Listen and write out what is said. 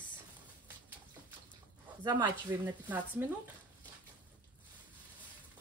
Замачиваем на 15 минут.